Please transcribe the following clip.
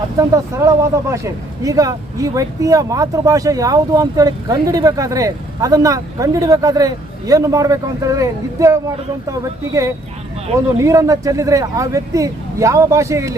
ಅತ್ಯಂತ ಸರಳವಾದ ಭಾಷೆ. ಈಗ ಈ ವ್ಯಕ್ತಿಯ ಮಾತೃಭಾಷೆ ಯಾವುದು ಅಂತೇಳಿ ಕಂಡುಹಿಡಿಬೇಕಾದ್ರೆ, ಅದನ್ನು ಕಂಡುಹಿಡಿಬೇಕಾದ್ರೆ ಏನು ಮಾಡಬೇಕು ಅಂತ ಹೇಳಿದ್ರೆ, ನಿದ್ದೆ ಮಾಡಿದಂಥ ವ್ಯಕ್ತಿಗೆ ಒಂದು ನೀರನ್ನು ಚೆಲ್ಲಿದರೆ ಆ ವ್ಯಕ್ತಿ ಯಾವ ಭಾಷೆಯಲ್ಲಿ.